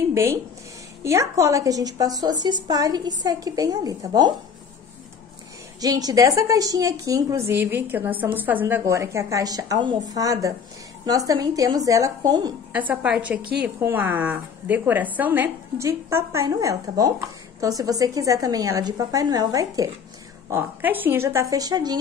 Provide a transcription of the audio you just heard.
Bem. E a cola que a gente passou se espalhe e seque bem ali, tá bom? Gente, dessa caixinha aqui, inclusive, que nós estamos fazendo agora, que é a caixa almofada, nós também temos ela com essa parte aqui, com a decoração, né, de Papai Noel, tá bom? Então, se você quiser também ela de Papai Noel, vai ter. Ó, a caixinha já tá fechadinha.